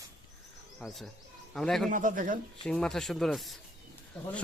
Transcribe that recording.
আচ্ছা, আমরা এখন মাথা দেখেন। শিং মাথা সুন্দর আছে।